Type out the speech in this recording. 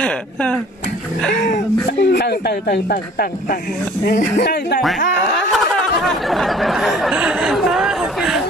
Tang, tang, tang, tang, tang, tang. Tang, tang.